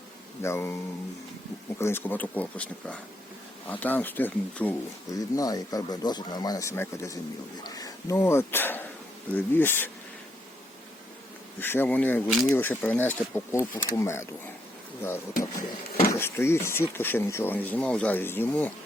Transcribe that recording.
Для українського багатокорпусника. А там з тих бджолу провідна, яка би досить нормальна сімейка для зимівлі. Ну от, привіз. І ще вони зуміли ще перенести по корпусу меду. Зараз отак ще стоїть сітка, ще нічого не знімав, зараз зніму.